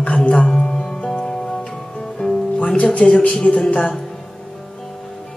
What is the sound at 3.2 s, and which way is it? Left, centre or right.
Speech, left.